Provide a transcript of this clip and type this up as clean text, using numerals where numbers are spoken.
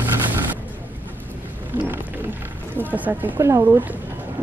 ما أدري. الفساتين كلها ورود.